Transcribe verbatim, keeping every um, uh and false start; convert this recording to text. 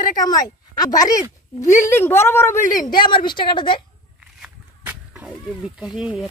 কামাই, আর বাড়ির বিল্ডিং, বড় বড় বিল্ডিং। দে আমার বিশ টাকাটা দে। ভিখারি।